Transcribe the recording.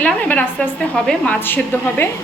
এবার আস্তে আস্তে হবে, মাছ সেদ্ধ হবে।